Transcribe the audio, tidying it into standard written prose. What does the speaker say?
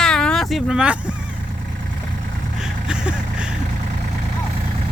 50นะมา